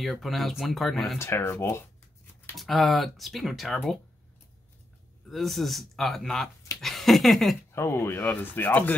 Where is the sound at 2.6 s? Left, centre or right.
Centre.